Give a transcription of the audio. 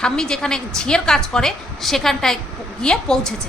ঠাম্মি যেখানে ঝিয়ের কাজ করে সেখানটায় গিয়ে পৌঁছেছে।